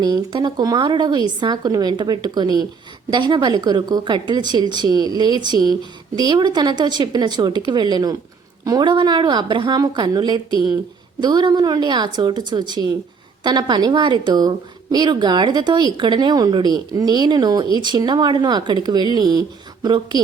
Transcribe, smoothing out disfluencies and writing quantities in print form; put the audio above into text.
తన కుమారుడగు ఇస్సాకును వెంటబెట్టుకుని దహన బలి కొరకు కట్టెలు చీల్చి లేచి దేవుడు తనతో చెప్పిన చోటికి వెళ్ళెను. మూడవ నాడు అబ్రహాము కన్నులెత్తి దూరము నుండి ఆ చోటు చూచి తన పనివారితో, మీరు గాడిదతో ఇక్కడనే ఉండుడి, నేనును ఈ చిన్నవాడును అక్కడికి వెళ్ళి మ్రొక్కి.